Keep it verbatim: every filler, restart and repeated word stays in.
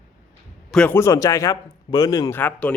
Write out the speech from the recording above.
เผื่อคุณสนใจครับเบอร์หนึ่งครับตัว